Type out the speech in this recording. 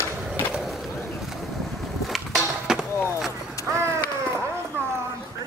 Oh, hold on.